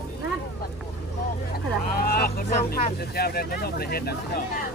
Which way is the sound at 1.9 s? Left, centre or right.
Left.